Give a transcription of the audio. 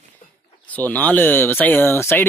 So 4 side.